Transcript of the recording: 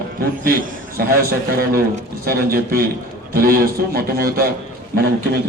పూర్తి సహాయ సహకారాలు ఇస్తారని చెప్పి తెలియజేస్తూ, మొట్టమొదట మన ముఖ్యమంత్రి.